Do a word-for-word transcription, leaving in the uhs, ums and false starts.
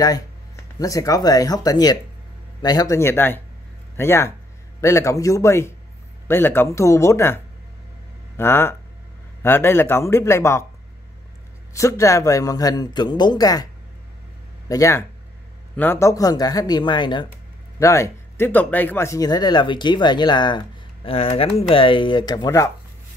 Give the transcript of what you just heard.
Đây, nó sẽ có về hốc tản nhiệt. Đây, hốc tản nhiệt đây, thấy chưa? Đây là cổng u ét bê, đây là cổng Thunderbolt nè. Đó. À, đây là cổng DisplayPort, xuất ra về màn hình chuẩn bốn ca, được chưa? Nó tốt hơn cả hát đê em i nữa. Rồi, tiếp tục đây các bạn sẽ nhìn thấy đây là vị trí về như là à, gắn về cặp mở rộng.